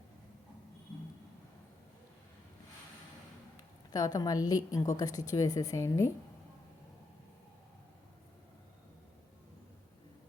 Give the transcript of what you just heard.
తర్వాత మళ్ళీ ఇంకొక స్టిచ్ వేసేసేయండి.